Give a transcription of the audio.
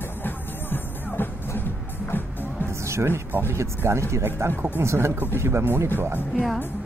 Das ist schön, ich brauche dich jetzt gar nicht direkt angucken, sondern guck dich über den Monitor an. Ja.